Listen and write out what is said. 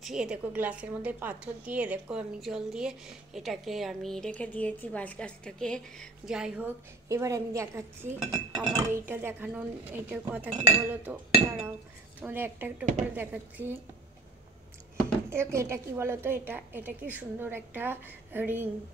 এ দেখো গ্লাসের মধ্যে পাথর দিয়ে দেখো আমি জল দিয়ে এটাকে আমি রেখে দিয়েছি বাঁশ গাছটাকে। যাই হোক, এবার আমি দেখাচ্ছি আমার এইটা দেখানোর এইটার কথা কি বলো তো, দাঁড়াও তোমাদের একটা একটা করে দেখাচ্ছি। দেখো এটা কি বলো তো, এটা কি সুন্দর একটা রিং।